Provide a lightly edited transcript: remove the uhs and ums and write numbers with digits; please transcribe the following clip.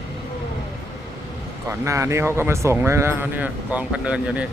ก่อนหน้านี้เขาก็มาส่งไว้แล้วเนี่ยกองพะเนินอยู่นี่